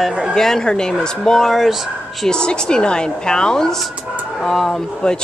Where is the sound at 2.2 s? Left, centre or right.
Left.